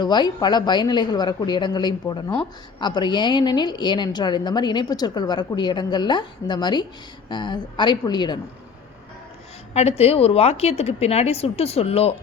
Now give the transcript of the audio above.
வருவாய், பல பயனிலைகள் வரக்கூடிய இடங்களையும் போடணும். அப்புறம் ஏனெனில், ஏனென்றால் இந்த மாதிரி இணைப்புச் சொற்கள் வரக்கூடிய இடங்களில் இந்த மாதிரி அரைப்புள்ளி இடணும். அடுத்து ஒரு வாக்கியத்துக்கு பின்னாடி சுட்டு சொல்லோ.